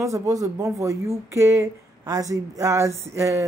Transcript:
Not supposed to born for UK as.